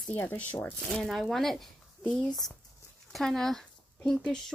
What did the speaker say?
The other shorts, and I wanted these kind of pinkish.